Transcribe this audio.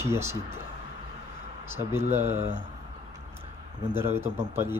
Chia seed. Sabi nila, maganda raw itong pampaliit.